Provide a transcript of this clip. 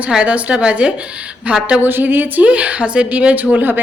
10:30 বাজে, ভাতটা বসিয়ে দিয়েছি, হাঁসের ডিমের ঝোল হবে।